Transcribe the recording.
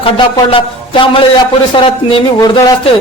खड्डा पडला, त्यामुळे या परिसरात नेहमी वर्दळ असते.